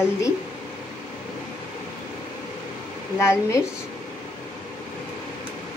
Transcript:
हल्दी, लाल मिर्च।